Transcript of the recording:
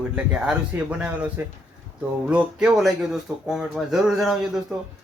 એટલે કે આરુષિએ બનાવેલો છે. તો વ્લોગ કેવો લાગ્યો દોસ્તો, કોમેન્ટમાં જરૂર જણાવજો દોસ્તો.